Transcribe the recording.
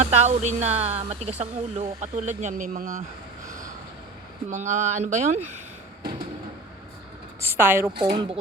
Tao rin na matigas ang ulo, katulad niyan, may mga ano ba yon? Styrofoam.